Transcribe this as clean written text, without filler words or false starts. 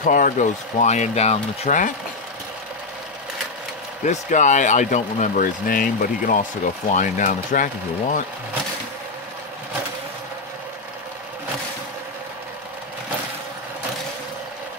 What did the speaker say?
Car goes flying down the track. This guy, I don't remember his name, but he can also go flying down the track if you want.